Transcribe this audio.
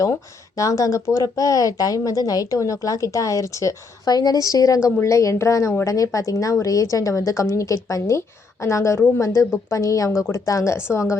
நாங்கள் அங்கே போகிறப்ப டைம் வந்து நைட்டு 1 o'clock கிட்ட ஆயிடுச்சு. ஃபைனலி ஸ்ரீரங்கம் உள்ளே என்ட்ரான உடனே பார்த்திங்கன்னா ஒரு ஏஜெண்ட்டை வந்து கம்யூனிகேட் பண்ணி நாங்கள் ரூம் வந்து புக் பண்ணி அவங்க கொடுத்தாங்க. ஸோ அங்கே.